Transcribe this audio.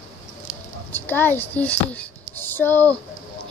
Guys, this is so.